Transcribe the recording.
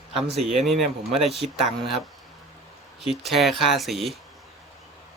ทำสีอันนี้เนี่ยผมไม่ได้คิดตังค์นะครับ คิดแค่ค่าสี